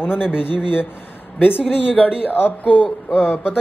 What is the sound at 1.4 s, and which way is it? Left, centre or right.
Speech, centre.